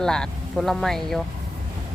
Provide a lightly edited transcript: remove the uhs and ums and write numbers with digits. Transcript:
ลาดผลไม้อยู่.